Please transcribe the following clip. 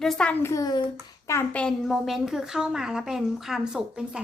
The Sun คือการเป็น moment คือเข้ามาแล้วเป็นความสุขเป็นแสง